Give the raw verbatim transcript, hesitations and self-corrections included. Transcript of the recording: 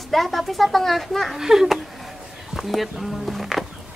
Dah, tapi satengahna. Iya, teman.